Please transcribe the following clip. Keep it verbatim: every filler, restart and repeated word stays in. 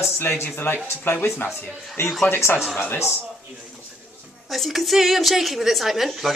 Lady of the Lake to play with Matthew. Are you quite excited about this? As you can see, I'm shaking with excitement.